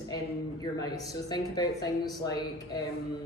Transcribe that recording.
In your mouth. So think about things like